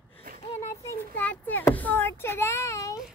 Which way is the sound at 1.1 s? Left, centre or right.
Left.